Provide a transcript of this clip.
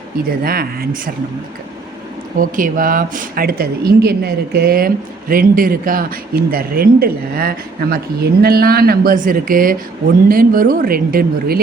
இதுதான் ஆன்சர் நம்மளுக்கு. ஓகேவா? அடுத்தது இங்கே என்ன இருக்குது? ரெண்டு இருக்கா? இந்த ரெண்டில் நமக்கு என்னெல்லாம் நம்பர்ஸ் இருக்குது? ஒன்றுன்னு வரும், ரெண்டுன்னு வரும். இல்லை?